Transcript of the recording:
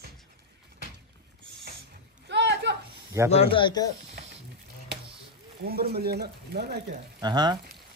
Gapiring. Bularda aka 11 milliondan aka. Aha.